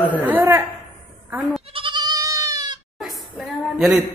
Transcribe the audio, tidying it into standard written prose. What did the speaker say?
Ayo rek. Anu. Mas, lek ngarani. Ya, Lid.